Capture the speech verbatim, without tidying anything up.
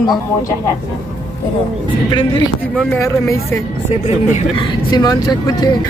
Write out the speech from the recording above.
Muchas gracias. Pero se prendió y Simón me agarra y me dice, se prendió. Simón, yo escuché.